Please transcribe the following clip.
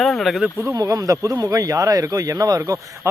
நடக்குது? புதுமுகம், இந்த புதுமுகம் யாரா இருக்கும், என்னவா இருக்கும்?